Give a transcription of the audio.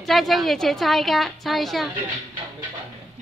在这里去擦一个，擦一下。